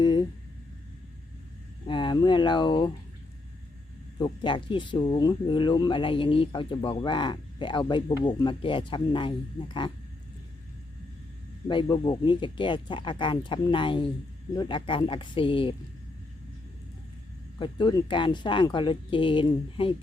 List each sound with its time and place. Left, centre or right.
0.0 s a sound: centre
1.9 s speech: centre
4.2 s speech: centre
11.7 s speech: centre
17.6 s speech: centre